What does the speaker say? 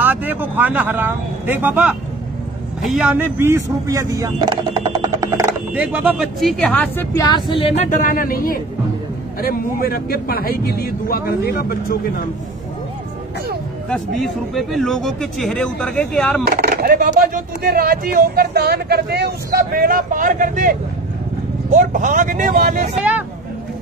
आधे को खाना हराम। देख बाबा, भैया ने 20 रुपया दिया। देख बाबा, बच्ची के हाथ से प्यार से लेना, डराना नहीं है। अरे मुंह में रख के पढ़ाई के लिए दुआ कर देगा बच्चों के नाम से। 10-20 रुपए पे लोगों के चेहरे उतर गए कि यार। अरे बाबा, जो तुझे राजी होकर दान कर दे उसका बेड़ा पार कर दे, और भागने वाले से।